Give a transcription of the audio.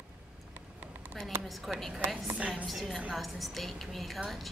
My name is Courtney Kress. I am a student at Lawson State Community College.